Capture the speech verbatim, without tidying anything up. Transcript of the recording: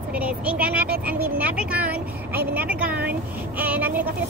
What it is in Grand Rapids, and we've never gone. I've never gone, and I'm gonna go for the